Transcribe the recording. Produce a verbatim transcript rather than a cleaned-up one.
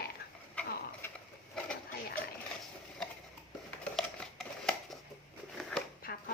ออก ขยาย พับเข้า